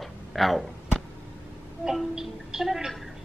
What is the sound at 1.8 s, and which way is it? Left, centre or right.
Music, centre.